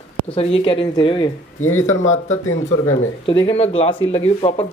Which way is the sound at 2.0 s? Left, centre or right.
Left.